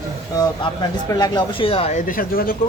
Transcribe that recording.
তো আপনার ডিসপ্লে লাগলে অবশ্যই এদের সাথে যোগাযোগ করবেন।